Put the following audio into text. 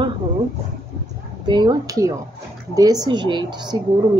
Marrom, venho aqui, ó, desse jeito, seguro o